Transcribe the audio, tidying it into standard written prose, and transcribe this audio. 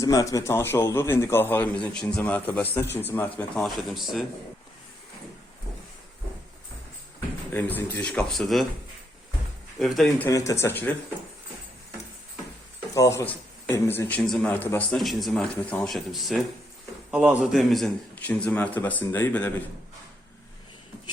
Mərtəbəyə tanış olduq. İndi qalxaq evimizin ikinci mərtəbəsinə. İkinci mərtəbəyə tanış edim sizi. Evimizin giriş qapısıdır. Evdə internet də çəkilib. Qalxırıq evimizin ikinci mərtəbəsinə. İkinci mərtəbəyə tanış edim sizi. Hal-hazırda evimizin ikinci mərtəbəsindəyik. Belə bir.